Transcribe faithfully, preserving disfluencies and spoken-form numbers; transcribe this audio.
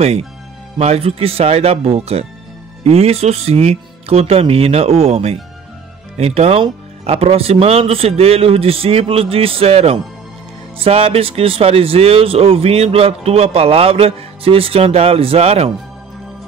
Mas o que sai da boca, isso sim contamina o homem. Então, aproximando-se dele, os discípulos disseram: Sabes que os fariseus, ouvindo a tua palavra, se escandalizaram?